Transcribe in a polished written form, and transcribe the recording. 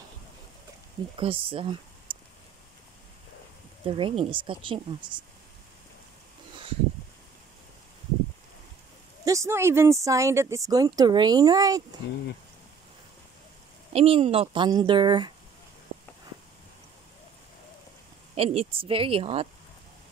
Because the rain is catching us. There's no even sign that it's going to rain, right? Mm. I mean, no thunder. And it's very hot.